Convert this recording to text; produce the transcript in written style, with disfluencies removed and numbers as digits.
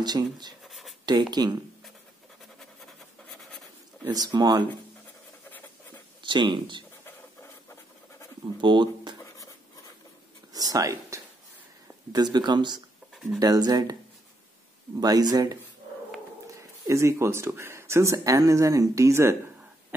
Change, taking a small change both side, this becomes del z by z is equals to, since n is an integer,